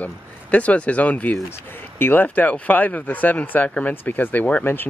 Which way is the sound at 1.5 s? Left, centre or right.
Left.